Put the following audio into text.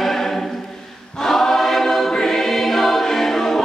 I will bring a little.